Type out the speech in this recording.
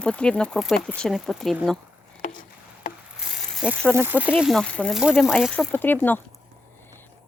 Потрібно кропити чи не потрібно. Якщо не потрібно, то не будемо, а якщо потрібно,